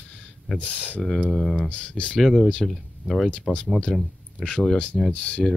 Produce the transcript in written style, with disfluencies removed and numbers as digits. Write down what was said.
Это исследователь. Давайте посмотрим. Решил я снять серию.